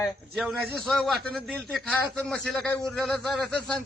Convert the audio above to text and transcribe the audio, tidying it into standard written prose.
जेवणाची सोय वाटणं देईल ते खायचं, म्हशीला काही उरलेलं चारायचं.